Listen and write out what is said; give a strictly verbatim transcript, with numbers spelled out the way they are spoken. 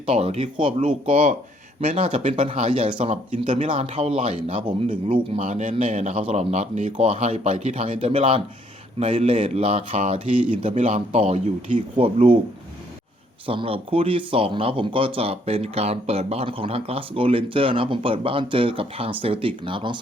ต่ออยู่ที่ควบลูกก็ไม่น่าจะเป็นปัญหาใหญ่สำหรับอินเตอร์มิลานเท่าไหร่นะผมหนึ่งลูกมาแน่ๆนะครับสำหรับนัดนี้ก็ให้ไปที่ทางอินเตอร์มิลาน ใน rate ราคาที่อินเตอร์มิลานต่ออยู่ที่ควบลูก สำหรับคู่ที่ สอง นะผมก็จะเป็นการเปิดบ้านของทางกลาสโกว์เรนเจอร์นะผมเปิดบ้านเจอกับทางเซลติกนะทั้ง